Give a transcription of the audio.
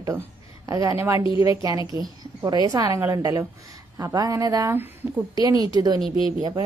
കേട്ടോ. അത് കാരണം വണ്ടിയിൽ വെക്കാനൊക്കെ കുറേ സാധനങ്ങളുണ്ടല്ലോ. അപ്പോൾ അങ്ങനെ ഇതാ കുട്ടി എണീറ്റു, ധോനി ബേബി. അപ്പോൾ.